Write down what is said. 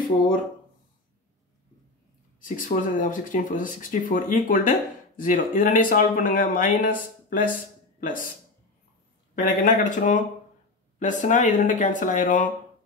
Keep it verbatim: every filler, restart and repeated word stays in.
Four six four sixteen four sixty four equal to zero. இது ரெண்டையும் solve பண்ணுங்கள். Minus plus plus. இப்போ எனக்கு என்ன கிடச்சிரும்? ப்ளஸ்னால் இது ரெண்டும் கேன்சல் ஆயிரும்.